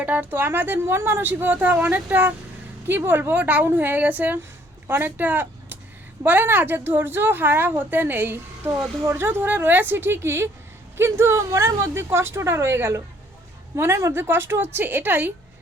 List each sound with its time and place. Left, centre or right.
0.0 s a woman's voice: right